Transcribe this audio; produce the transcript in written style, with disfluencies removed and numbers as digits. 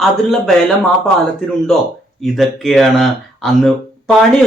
അതിനുള്ള ബലം ആ പാലത്തിനുണ്ടോ? ഇതൊക്കെയാണ് അന്ന് പണി.